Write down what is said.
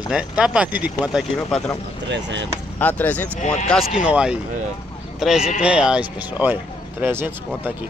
Né? Tá a partir de quanto aqui, meu patrão? 300. Ah, 300 conto. Casquinó aí. É. R$ 300, pessoal. Olha, 300 conto aqui.